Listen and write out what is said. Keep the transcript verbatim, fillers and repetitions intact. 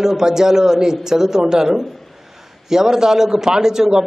పద్యాలు అన్నీ చదువుతూ ఉంటారు. ఎవరి తాలూకు పాండిత్యం గొప్ప.